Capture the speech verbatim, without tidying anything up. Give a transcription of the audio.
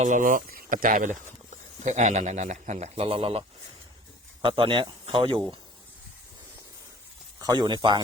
เลาะเลาะกระจายไปเลย อ่านั่นนั่นนั่นนั่นแหละเลาะเลาะเลาะเลาะ เพราะตอนนี้เขาอยู่ เขาอยู่ในฟาง